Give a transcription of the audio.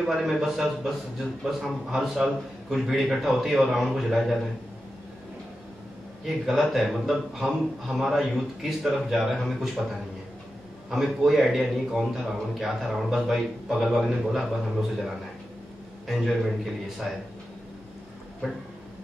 बारे में बस बस बस हम हर साल कुछ भीड़ इकट्ठा होती है और रावण को जलाया जाता है। ये गलत है। मतलब हम हमारा यूथ किस तरफ जा रहा है, हमें कुछ पता नहीं है, हमें कोई आइडिया नहीं कौन था रावण, क्या था रावण। बस भाई बगल वाले ने बोला, बस हमें उसे जलाना है एंजॉयमेंट के लिए शायद। बट।